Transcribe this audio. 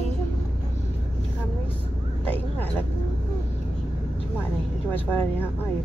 Khamis tak ingat lah. Jumaat ni, Jumaat separuh hari. Ha, ya.